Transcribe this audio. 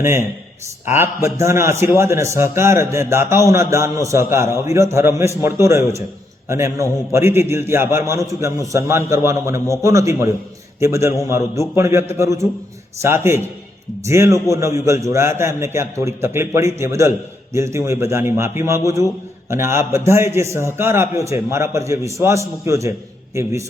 અને આપ બધાના આશીર્વાદ અને સહકાર અને દાતાઓના દાનનો સહકાર અવિરત હરહંમેશ મળતો રહ્યો છે અને એમનો હું ફરીથી દિલથી આભાર માનું છું કે એમનું સન્માન કરવાનો મને મોકો નથી મળ્યો તે બદલ હું મારું દુઃખ પણ વ્યક્ત કરું છું. સાથે જ જે લોકો નવયુગલ જોડાયા હતા એમને ક્યાંક થોડીક તકલીફ પડી તે બદલ દિલથી હું એ બધાની માફી માગું છું. અને આ બધાએ જે સહકાર આપ્યો છે, મારા પર જે વિશ્વાસ મૂક્યો છે તે વિશ્વાસ.